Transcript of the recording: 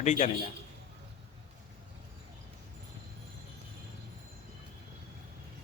সঠিক জানি না।